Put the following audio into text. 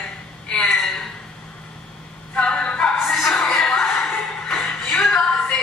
And tell her the proposition. You was about to say.